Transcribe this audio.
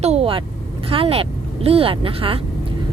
ตรวจค่าแลบเลือดนะคะ